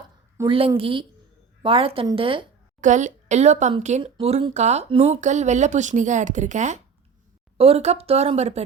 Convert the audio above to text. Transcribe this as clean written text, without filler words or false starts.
முள்ளங்கி, வாழைத்தண்டு, கல், எல்லோ பம்கின், முருங்கைக்காய், நூக்கல், வெள்ளை பூசணிக்காய் எடுத்திருக்கேன். ஒரு கப் துவரம்பருப்பு.